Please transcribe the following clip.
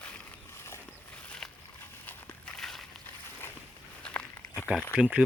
อากาศครึ้มๆ